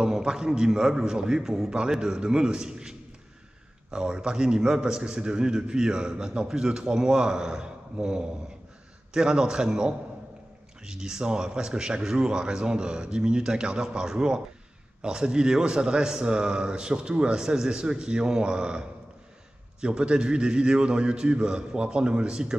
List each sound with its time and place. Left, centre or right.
0.0 s a man's voice: centre